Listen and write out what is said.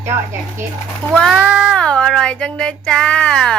เจาะอยากกิน ว้าว อร่อยจังเลยจ้า